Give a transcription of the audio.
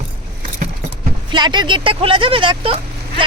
ফ্ল্যাটের গেটটা খোলা যাবে দেখ তো।